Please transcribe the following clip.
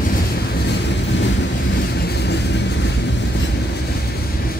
(no speech)